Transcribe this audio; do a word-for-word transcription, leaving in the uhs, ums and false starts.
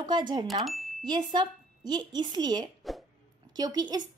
का झड़ना, ये सब ये इसलिए क्योंकि इस।